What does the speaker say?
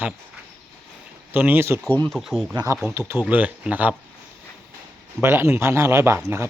ครับ ตัวนี้สุดคุ้มถูกๆนะครับ ผมถูกๆเลยนะครับ ใบละ 1,500 บาทนะครับ